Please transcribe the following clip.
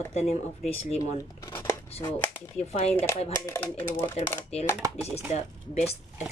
The name of this lemon. So if you find the 500 ml water bottle, this is the best.